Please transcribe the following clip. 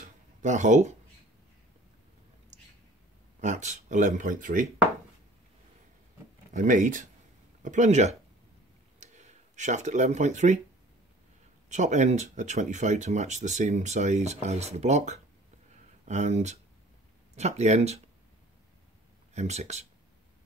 That hole at 11.3, I made a plunger. Shaft at 11.3, top end at 25 to match the same size as the block, and tap the end, M6.